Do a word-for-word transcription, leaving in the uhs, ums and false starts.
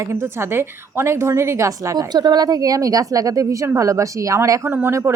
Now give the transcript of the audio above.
কিন্তু ছাদে অনেক ধরনেরই গাছ লাগায়। খুব ছোটবেলা থেকে আমি গাছ লাগাতে ভীষণ ভালোবাসি। আমার এখনও মনে পড়ে।